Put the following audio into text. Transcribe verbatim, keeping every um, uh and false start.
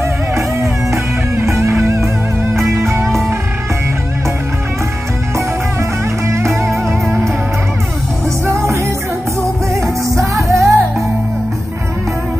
There's no reason to be excited.